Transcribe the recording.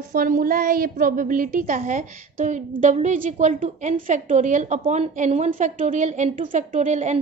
Formula है, ये probability का है। तो W is equal to n factorial upon n1 factorial, n2 factorial and।